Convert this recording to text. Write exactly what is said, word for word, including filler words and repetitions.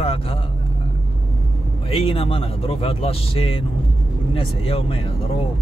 وعينا ما نهضروا في هاد la chaîne والناس عياو ما يهضروا.